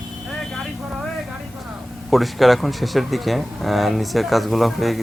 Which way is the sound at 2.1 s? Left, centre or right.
Centre.